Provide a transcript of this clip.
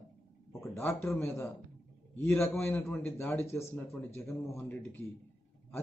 ఒక డాక్టర్ మీద ఈ రకమైనటువంటి దాడి చేస్తున్నటువంటి జగన్మోహన్ రెడ్డికి.